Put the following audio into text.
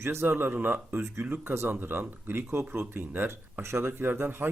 Hücre zarlarına özgüllük kazandıran glikoproteinler aşağıdakilerden